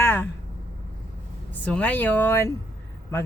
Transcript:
So ngayon,